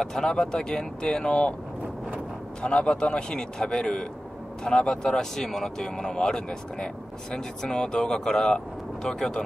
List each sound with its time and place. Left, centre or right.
0.0 s speech: centre
2.6 s speech: centre